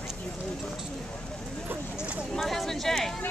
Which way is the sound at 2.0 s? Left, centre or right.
Right.